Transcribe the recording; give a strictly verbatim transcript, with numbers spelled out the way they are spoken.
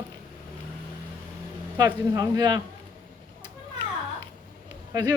ทอดกินสองเทื่อ ปลาซิว